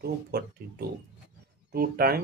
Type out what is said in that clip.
242, 2 time.